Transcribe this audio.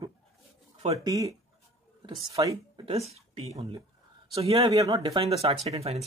For t, it is 5, it is t only. So here we have not defined the start state and final